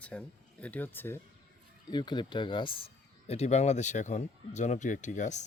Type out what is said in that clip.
এটি হচ্ছে ইউক্যালিপটাস গাছ। এটি বাংলাদেশে এখন জনপ্রিয় একটি গাছ।